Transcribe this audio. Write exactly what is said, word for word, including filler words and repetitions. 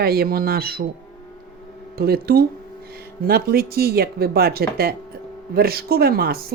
Включаємо нашу плиту. На плиті, як ви бачите, вершкове масло.